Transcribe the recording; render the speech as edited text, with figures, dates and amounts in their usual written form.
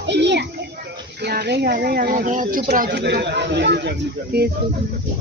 ये आ गई, आ गई, आ गई। चुप रहो, चुप रहो। तेज।